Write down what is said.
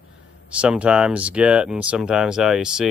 sometimes get and sometimes how you see.